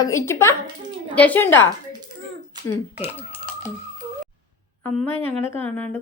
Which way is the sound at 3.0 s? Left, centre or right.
Centre.